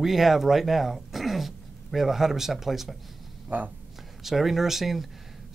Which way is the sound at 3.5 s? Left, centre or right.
Right.